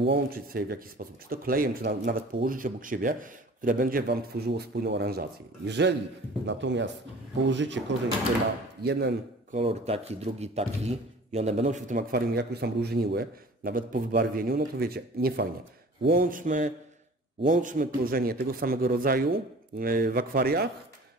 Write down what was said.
Łączyć sobie w jakiś sposób, czy to klejem, czy nawet położyć obok siebie, które będzie Wam tworzyło spójną aranżację. Jeżeli natomiast położycie korzeń, który ma jeden kolor taki, drugi taki i one będą się w tym akwarium jakoś tam różniły, nawet po wybarwieniu, no to wiecie, nie fajnie. Łączmy korzenie tego samego rodzaju w akwariach.